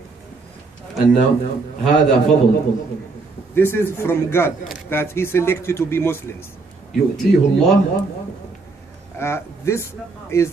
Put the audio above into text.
أن هذا فضل. This is from God that He selected you to be Muslims. يؤتيه الله. This is